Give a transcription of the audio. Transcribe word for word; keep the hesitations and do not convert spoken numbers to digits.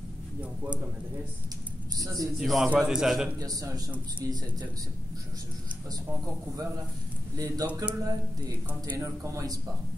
Ils ont quoi comme adresse? Ça, c'est Ils vont avoir des adresses. Question, justement, parce que c'était- c'est- je ne sais pas, c'est pas encore couvert là. Les Docker, là, des containers, comment ils se parlent?